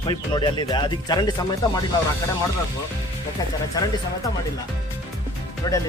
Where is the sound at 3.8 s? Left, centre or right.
Centre.